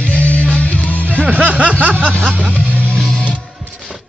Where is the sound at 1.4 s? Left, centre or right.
Right.